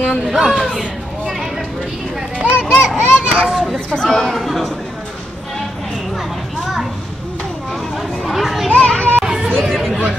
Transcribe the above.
On the box. That's possible.